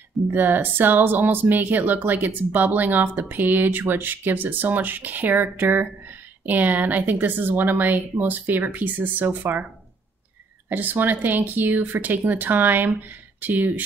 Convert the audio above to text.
The cells almost make it look like it's bubbling off the page, which gives it so much character. And I think this is one of my most favorite pieces so far. I just want to thank you for taking the time to